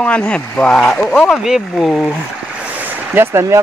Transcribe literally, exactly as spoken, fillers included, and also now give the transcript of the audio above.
An he ba o o ka ve bu just me.